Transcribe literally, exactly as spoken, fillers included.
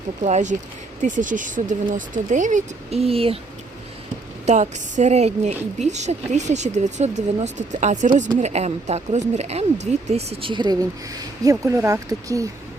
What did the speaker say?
Поклажі тисяча шістсот дев'яносто дев'ять і так, середня і більше тисяча дев'ятсот дев'яносто. А, це розмір М. Так, розмір М дві тисячі гривень. Є в кольорах такий.